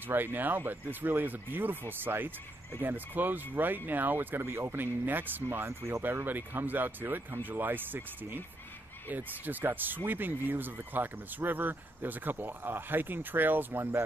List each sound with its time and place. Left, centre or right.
0.1 s speech: right
4.4 s speech: right
6.2 s speech: right